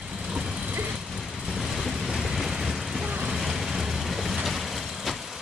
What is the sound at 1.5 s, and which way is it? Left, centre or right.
Vehicle, centre.